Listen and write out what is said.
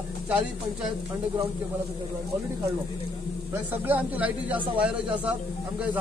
चारय panchayat underground cable आसा ते already काडलो. म्हळ्यार सगळे आमचे लायटी जे आसा, वायरां जे आसा, आमकां.